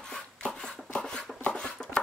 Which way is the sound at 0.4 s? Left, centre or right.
Centre.